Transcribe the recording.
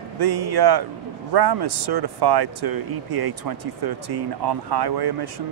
The Ram is certified to EPA 2013 on-highway emissions.